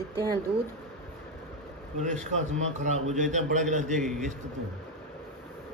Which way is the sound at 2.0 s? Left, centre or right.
Right.